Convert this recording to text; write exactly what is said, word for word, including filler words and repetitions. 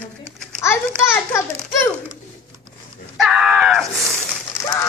I'm a bad puppet. Boom! Ah!